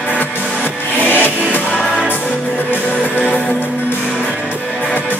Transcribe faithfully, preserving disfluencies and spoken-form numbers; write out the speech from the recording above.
Hey, bartender.